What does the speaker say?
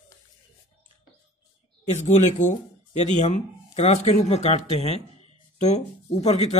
इस गोले को यदि हम क्रॉस के रूप में काटते हैं तो ऊपर की तरफ।